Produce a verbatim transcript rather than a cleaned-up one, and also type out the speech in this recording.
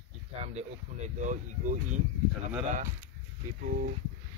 He come, they open the door, he go in. After, people.